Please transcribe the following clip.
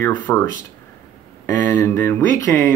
Here first. And then we came.